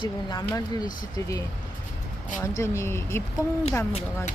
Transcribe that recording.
집은 아마릴리스들이 완전히 잇뽕 다물어가지고.